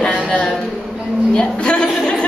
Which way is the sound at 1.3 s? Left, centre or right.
Centre.